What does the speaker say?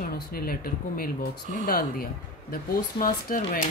उसने लेटर को mail box में डाल दिया। The postmaster went.